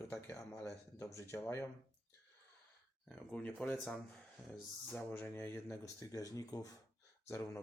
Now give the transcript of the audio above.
Takie Amale dobrze działają. Ogólnie polecam założenie jednego z tych gaźników, zarówno